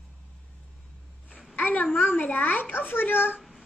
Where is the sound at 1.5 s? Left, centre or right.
Left.